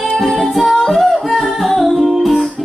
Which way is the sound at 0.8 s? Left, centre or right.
Centre.